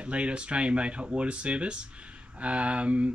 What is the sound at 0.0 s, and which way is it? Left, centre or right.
Speech, right.